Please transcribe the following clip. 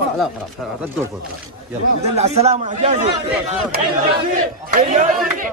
لا خلاص خلاص الدور فوق. يلا. الحمد لله على السلامة حجازي.